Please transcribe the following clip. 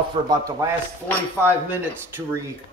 For about the last 45 minutes to